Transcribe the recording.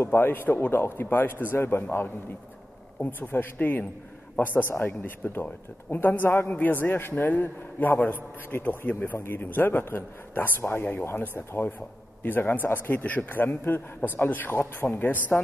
Beichte oder auch die Beichte selber im Argen liegt, um zu verstehen, was das eigentlich bedeutet. Und dann sagen wir sehr schnell, ja, aber das steht doch hier im Evangelium selber drin. Das war ja Johannes der Täufer. Dieser ganze asketische Krempel, das ist alles Schrott von gestern.